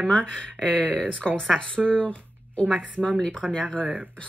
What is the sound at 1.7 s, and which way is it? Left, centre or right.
Speech, right.